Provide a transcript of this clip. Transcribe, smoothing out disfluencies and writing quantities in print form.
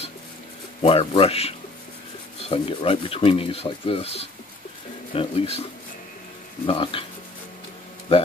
Wire brush so I can get right between these like this and at least knock that.